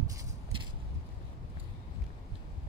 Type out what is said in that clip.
(no speech)